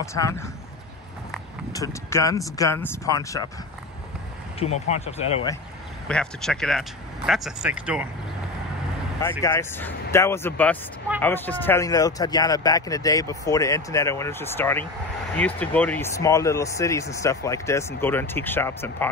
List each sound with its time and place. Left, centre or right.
0.0 s speech: centre
1.7 s speech: centre
4.6 s speech: left
6.0 s speech: centre
9.4 s speech: centre